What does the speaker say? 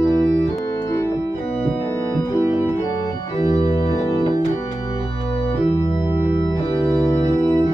(no speech)